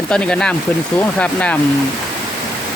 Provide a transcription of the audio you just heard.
ตอนนี้ก็น้ำขึ้นสูงครับน้ำ